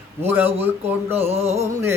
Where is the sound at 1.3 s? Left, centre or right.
Right.